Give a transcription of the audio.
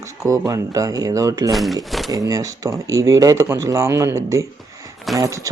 Scope అంట, ఏదో ఒకటిలేండి, ఏం చేస్తాం. ఈ వీడియో అయితే కొంచెం లాంగ్ ఉండిద్ది మ్యాచ్.